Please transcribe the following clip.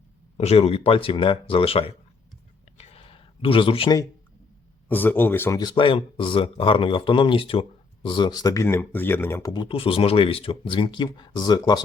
Жиру від пальців не залишає. Дуже зручний, з Always On дисплеєм, з гарною автономністю, з стабільним з'єднанням по Bluetooth, з можливістю дзвінків, з класом.